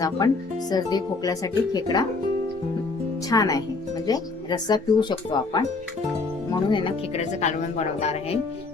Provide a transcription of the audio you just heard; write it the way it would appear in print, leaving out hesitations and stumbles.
आपण सर्दी खोकल्यासाठी खेकडा छान आहे, म्हणजे रस्सा पिऊ शकतो आपण, म्हणून आहे ना खेकड्याचं कालवण बनवणार आहे.